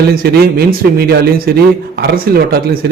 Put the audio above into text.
சரி, main stream மீடியாலையும் சரி, அரசியல் வட்டாரத்திலையும் சரி.